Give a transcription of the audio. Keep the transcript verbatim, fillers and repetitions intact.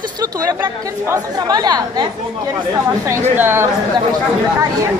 Estrutura para que eles possam trabalhar, né? Que eles estão à frente da, da frente da secretaria.